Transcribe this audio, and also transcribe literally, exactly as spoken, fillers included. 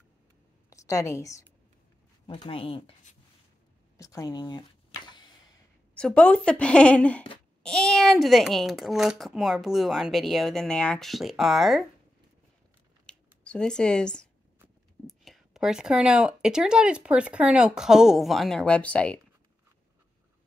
Studies with my ink. Just cleaning it. So both the pen and the ink look more blue on video than they actually are. So this is Porthcurno. It turns out it's Porthcurno Cove on their website.